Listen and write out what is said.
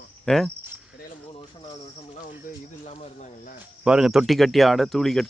இடையில 3 வருஷம் 4 வருஷம்லாம் வந்து இது இல்லாமல் இருந்தாங்கல்ல. பாருங்கள், தொட்டி கட்டி ஆட தூளி கட்டி.